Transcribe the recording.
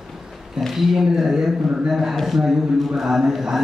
كان في يوم من الأيام كنا بنعمل حاجة اسمها يوم النوبة العالمي.